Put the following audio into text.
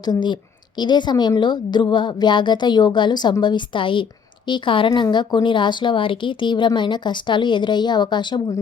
ఇదే సమయంలో ధ్రువ, వ్యాఘాత యోగాలు సంభవిస్తాయి. ఈ కారణంగా కొన్ని రాశుల వారికి తీవ్రమైన కష్టాలు ఎదురయ్యే అవకాశం ఉంది.